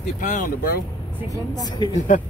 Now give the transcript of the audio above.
Pounder, bro. 50.